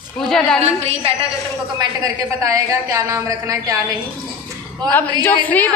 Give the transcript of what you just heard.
पूजा darling free बैठा जो तुमको कमेंट करके बताएगा क्या नाम रखना क्या नहीं। अब जो फ्री।